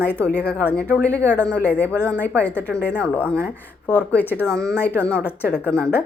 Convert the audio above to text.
നന്നായി തൊലിയൊക്കെ കളഞ്ഞിട്ട് ഉള്ളിൽ കേടൊന്നുമില്ല, ഇതേപോലെ നന്നായി പഴുത്തിട്ടുണ്ടെന്നേ ഉള്ളൂ. അങ്ങനെ ഫോർക്ക് വെച്ചിട്ട് നന്നായിട്ടൊന്ന് ഉടച്ചെടുക്കുന്നുണ്ട്.